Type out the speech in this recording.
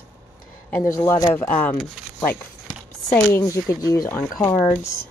And there's a lot of like sayings you could use on cards.